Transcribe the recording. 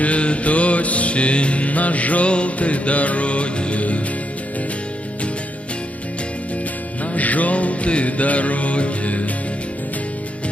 Осень на желтой дороге, на желтой дороге.